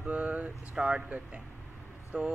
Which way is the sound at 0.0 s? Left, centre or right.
Right.